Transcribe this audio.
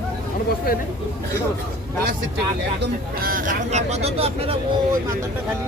গ্লাসের টেবিল একদম। এখন আপাতত আপনারা ওই মাথাটা খালি।